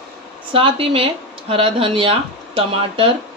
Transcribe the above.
साथ ही में हरा धनिया, टमाटर।